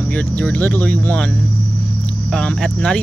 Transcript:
You're literally one, at not